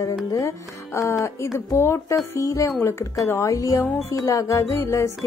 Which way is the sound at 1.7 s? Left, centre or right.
Left.